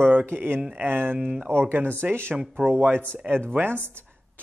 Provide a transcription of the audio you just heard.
Work in an organization provides advanced.